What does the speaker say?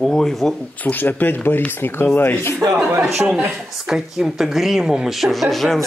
Ой, вот, слушай, опять Борис Николаевич. Да, причем с каким-то гримом еще.